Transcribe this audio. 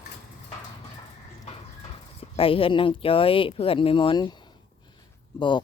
สิไปเฮือนนางจ้อยเพื่อนแม่มอน บอก